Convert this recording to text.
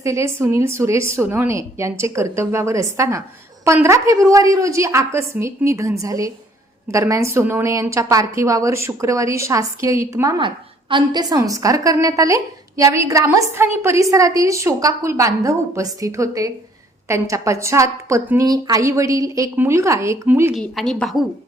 असलेले सुनील सुरेश सोनवणे यांचे कर्तव्यावर असताना 15 फेब्रुवारी रोजी आकस्मिक निधन झाले. दरम्यान सोनवणे यांच्या पार्थिवावर शुक्रवारी शासकीय इतमामात अंत्यसंस्कार करण्यात आले. यावेळी ग्रामस्थानी परिसरातील शोकाकुल बांधव उपस्थित होते. त्यांच्या पश्चात पत्नी, आई वडील, एक मुलगा, एक मुलगी आणि भाऊ.